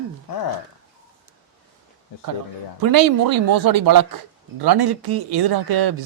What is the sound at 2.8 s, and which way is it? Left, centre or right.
A man's voice, right.